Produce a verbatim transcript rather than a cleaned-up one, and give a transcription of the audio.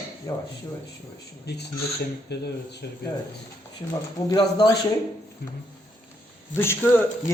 Yavaş yavaş yavaş yavaş. İkisinde kemikleri evet şey. Evet. Şimdi bak bu biraz daha şey. Hı hı. Dışkı.